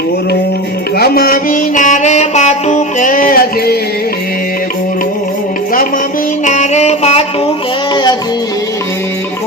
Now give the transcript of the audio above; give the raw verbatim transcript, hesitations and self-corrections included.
ગુરુ ગમ વિના રે બાતુ કે છે, ગુરુ ગમ વિના રે બાતુ કે છે.